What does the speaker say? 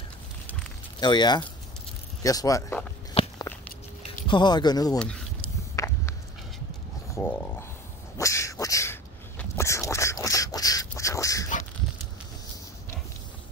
Oh yeah? Guess what? Oh, I got another one. Oh.